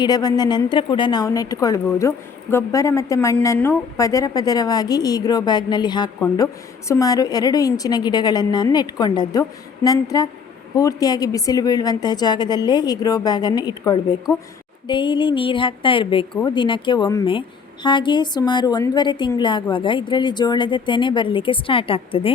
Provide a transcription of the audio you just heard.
ಗಿಡ ಬಂದ ನಂತರ ಕೂಡ ನಾವು ನೆಟ್ಕೊಳ್ಬೋದು. ಗೊಬ್ಬರ ಮತ್ತು ಮಣ್ಣನ್ನು ಪದರ ಪದರವಾಗಿ ಈ ಗ್ರೋ ಬ್ಯಾಗ್ನಲ್ಲಿ ಹಾಕ್ಕೊಂಡು ಸುಮಾರು 2 ಇಂಚಿನ ಗಿಡಗಳನ್ನು ನಾನು ನೆಟ್ಕೊಂಡದ್ದು. ನಂತರ ಪೂರ್ತಿಯಾಗಿ ಬಿಸಿಲು ಬೀಳುವಂತಹ ಜಾಗದಲ್ಲೇ ಈ ಗ್ರೋ ಬ್ಯಾಗನ್ನು ಇಟ್ಕೊಳ್ಬೇಕು. ಡೈಲಿ ನೀರು ಹಾಕ್ತಾ ಇರಬೇಕು, ದಿನಕ್ಕೆ ಒಮ್ಮೆ. ಹಾಗೆಯೇ ಸುಮಾರು 1.5 ತಿಂಗಳಾಗುವಾಗ ಇದರಲ್ಲಿ ಜೋಳದ ತೆನೆ ಬರಲಿಕ್ಕೆ ಸ್ಟಾರ್ಟ್ ಆಗ್ತದೆ.